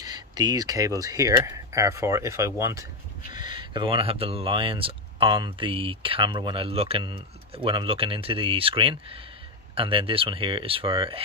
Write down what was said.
These cables here are for if I want to have the lines on the camera when I'm looking into the screen, and then this one here is for